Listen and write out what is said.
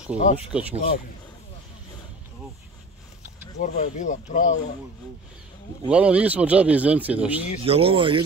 Ušukat ćemo se. Borba je bila prava. Uglavnom nismo džabe iz Zenice došli. Jel ova?